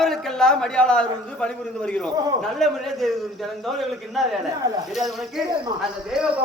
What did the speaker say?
தேவர்களுக்கெல்லாம் அடியாளாக இருந்து பணிபுரிந்து வருகிறோம். நல்ல முறையில் தினந்தோறும் எங்களுக்கு என்ன வேலை தெரியாது உனக்கு? அந்த தெய்வ.